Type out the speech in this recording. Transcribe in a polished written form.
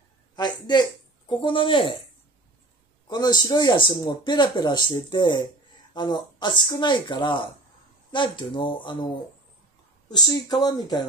はい。で、ここのね、この白いやつもペラペラしてて、厚くないから、なんていうの、薄い皮みたいな。